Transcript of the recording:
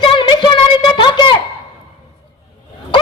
মিশনারিতে থাকে।